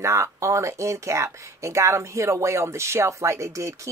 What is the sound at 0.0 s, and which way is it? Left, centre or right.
Speech, right.